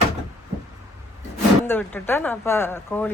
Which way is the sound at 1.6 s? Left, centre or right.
Centre.